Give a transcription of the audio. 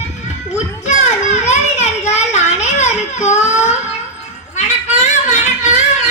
உற்றார் உறவினர்கள் அனைவருக்கும் வணக்கம், வணக்கம்.